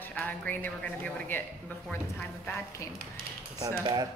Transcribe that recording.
Grain they were going to be able to get before the time of bad came. The time of bad?